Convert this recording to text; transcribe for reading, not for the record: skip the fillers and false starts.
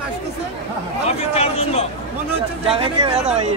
আসতেছে, মনে হচ্ছে।